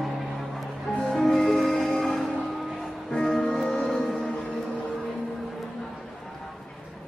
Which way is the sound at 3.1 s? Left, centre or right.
Centre.